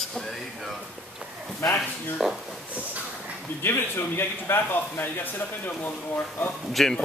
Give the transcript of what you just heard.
There you go. Max, you're giving it to him. You gotta get your back off the mat. You gotta sit up into him a little bit more. Up. Jim.